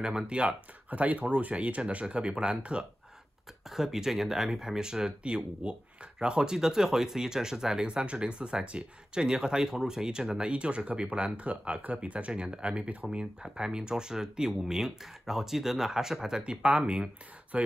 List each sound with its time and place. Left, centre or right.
0.0 s speech: centre
3.7 s speech: centre